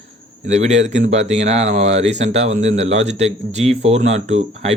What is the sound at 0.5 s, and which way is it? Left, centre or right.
A man's voice, right.